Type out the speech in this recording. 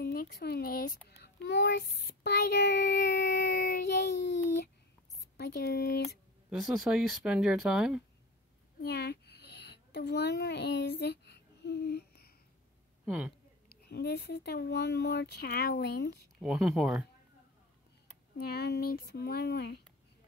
The next one is more spiders! Yay! Spiders. This is how you spend your time? Yeah. The one more is... This is the one more challenge. One more. Now it makes one more.